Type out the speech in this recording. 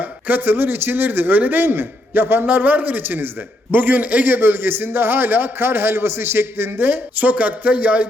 Katılır içilirdi. Öyle değil mi? Yapanlar vardır içinizde. Bugün Ege bölgesinde hala kar helvası şeklinde sokakta yaygın.